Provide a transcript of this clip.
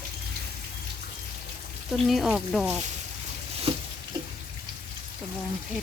ต้นนี้ออกดอก กระบองเพชร